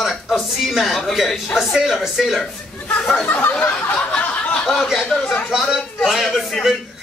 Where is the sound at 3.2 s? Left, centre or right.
Left.